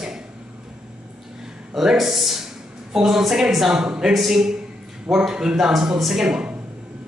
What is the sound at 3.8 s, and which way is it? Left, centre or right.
Speech, centre.